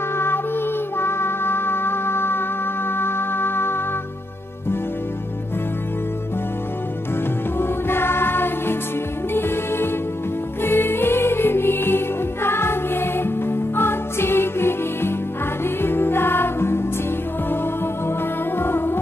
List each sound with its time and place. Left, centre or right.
0.9 s music: left
7.5 s music: left
18.6 s music: left